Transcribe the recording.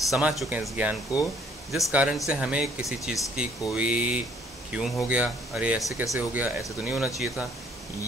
समा चुके हैं इस ज्ञान को, जिस कारण से हमें किसी चीज़ की कोई क्यों हो गया, अरे ऐसे कैसे हो गया, ऐसे तो नहीं होना चाहिए था।